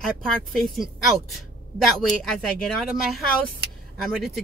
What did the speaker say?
I park facing out. That way, as I get out of my house, I'm ready to